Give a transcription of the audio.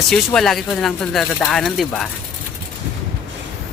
As usual, lagi ko na lang ito nadadaanan, di ba?